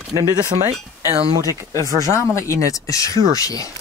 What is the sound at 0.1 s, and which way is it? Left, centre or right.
Speech, right.